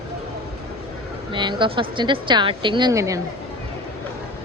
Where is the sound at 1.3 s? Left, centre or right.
Centre.